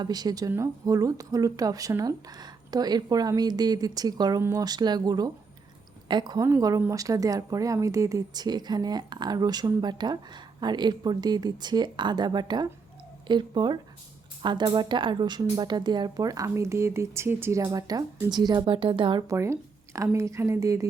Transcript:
আবেশের জন্য হলুদটা অপশনাল। তো এরপর আমি দিয়ে দিচ্ছি গরম মশলা গুঁড়ো। এখন গরম মশলা দেওয়ার পরে আমি দিয়ে দিচ্ছি এখানে রসুন বাটা, আর এরপর দিয়ে দিচ্ছি আদা বাটা। এরপর আদা বাটা আর রসুন বাটা দেওয়ার পর আমি দিয়ে দিচ্ছি জিরা বাটা। জিরা বাটা দেওয়ার পরে আমি এখানে দিয়ে দিচ্ছি।